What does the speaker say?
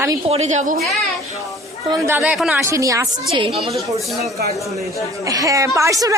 আমি পরে যাব। তোমার দাদা এখনো আসেনি, আসছে। আমাদের পার্সোনাল কার চলে এসেছে। হ্যাঁ, পার্সোনাল।